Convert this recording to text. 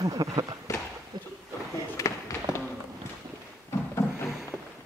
ちょっと高所。